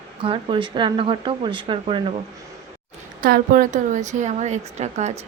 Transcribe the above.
ঘর পরিষ্কার, রান্নাঘরটাও পরিষ্কার করে নেব। তারপরে তো রয়েছে আমার এক্সট্রা কাজ।